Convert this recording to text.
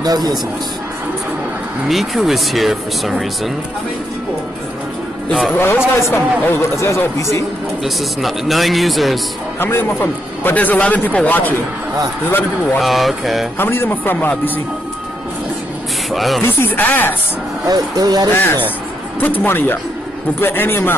No, he isn't. Miku is here for some reason. Are those guys from? Oh, those guys all BC? This is 9 users. How many of them are from? But there's 11 people watching. There's 11 people watching. Oh, okay. How many of them are from BC? I don't know. BC's ass. Oh, yeah, it is ass. Put the money up. We'll bet any amount.